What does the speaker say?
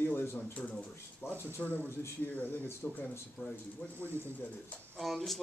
Deal is on turnovers. Lots of turnovers this year. I think it's still kind of surprising. What do you think that is? Just.